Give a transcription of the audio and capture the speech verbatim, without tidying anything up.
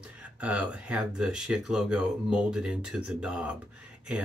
uh, have the Schick logo molded into the knob. And